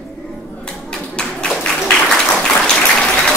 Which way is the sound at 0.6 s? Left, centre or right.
Centre.